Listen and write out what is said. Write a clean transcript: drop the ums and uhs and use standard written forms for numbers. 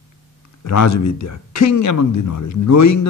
Rajavidya, king among the knowledge, knowing the